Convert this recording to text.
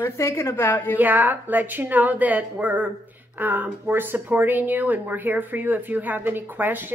We're thinking about you. Yeah, let you know that we're supporting you and we're here for you if you have any questions.